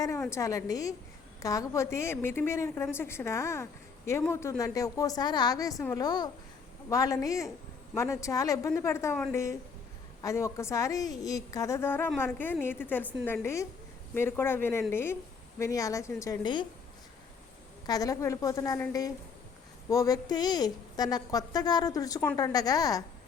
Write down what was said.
ఉంచాలండి. కాకపోతే మితిమీరిన క్రమశిక్షణ ఏమవుతుందంటే ఒక్కోసారి ఆవేశంలో వాళ్ళని మనం చాలా ఇబ్బంది పెడతామండి. అది ఒక్కసారి ఈ కథ ద్వారా మనకి నీతి తెలిసిందండి. మీరు కూడా వినండి, విని ఆలోచించండి. కథలకు వెళ్ళిపోతున్నానండి. ఓ వ్యక్తి తన కొత్త కారు తుడుచుకుంటుండగా.